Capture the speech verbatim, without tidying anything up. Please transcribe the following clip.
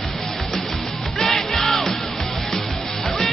Black out.